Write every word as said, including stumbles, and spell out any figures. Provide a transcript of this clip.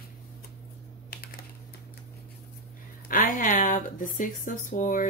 I have the Six of Swords.